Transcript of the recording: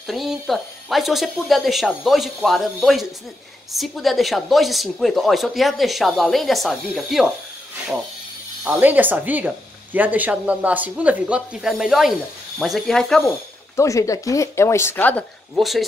30, mas se você puder deixar 2,40, 2, se puder deixar 2,50, ó, se eu tiver deixado além dessa viga aqui, ó, além dessa viga, tiver deixado na segunda vigota, fica melhor ainda. Mas aqui vai ficar bom. Então, gente, aqui é uma escada, vocês